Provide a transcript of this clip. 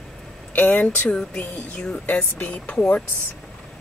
and to the USB ports.